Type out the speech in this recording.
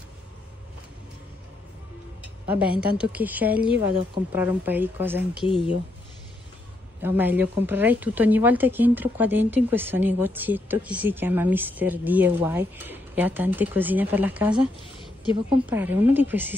Vabbè, intanto che scegli vado a comprare un paio di cose anche io. O meglio, comprerei tutto ogni volta che entro qua dentro in questo negozietto che si chiama Mr. DIY e ha tante cosine per la casa. Devo comprare uno di questi.